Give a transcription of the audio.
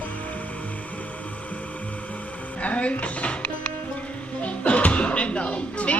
Uit. En dan twee.